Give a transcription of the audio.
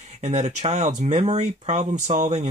and that a child's memory, problem-solving,